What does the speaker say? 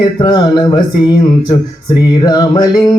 త్రాణ వసించు Sriramalinga.